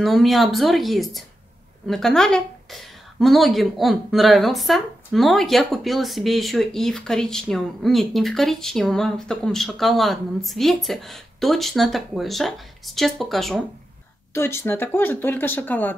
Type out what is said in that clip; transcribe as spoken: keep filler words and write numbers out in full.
Но у меня обзор есть на канале. Многим он нравился, но я купила себе еще и в коричневом. Нет, не в коричневом, а в таком шоколадном цвете. Точно такой же. Сейчас покажу. Точно такой же, только шоколад.